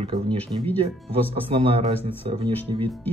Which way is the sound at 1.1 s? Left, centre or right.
Right.